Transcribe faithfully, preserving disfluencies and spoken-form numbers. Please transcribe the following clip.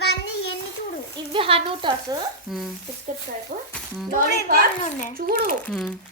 ఇవన్నీ ఎన్ని చూడు. ఇవి హనూటాస్ బిస్కెట్ టైప్. చూడు, ఇవన్నీ ఉన్నాయి. చూడు.